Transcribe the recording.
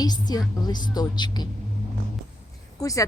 Чисті листочки. Кузя.